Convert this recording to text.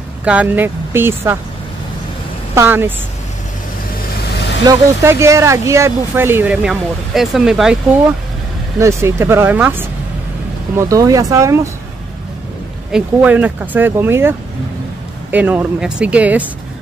Carne, pizza, panes. Lo que usted quiera, aquí hay buffet libre, mi amor. Eso en mi país, Cuba, no existe. Pero además, como todos ya sabemos, en Cuba hay una escasez de comida enorme. Así que es